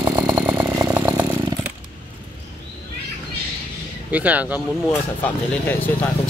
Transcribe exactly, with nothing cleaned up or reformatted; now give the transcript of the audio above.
Quý khách hàng có muốn mua sản phẩm thì liên hệ số điện thoại không.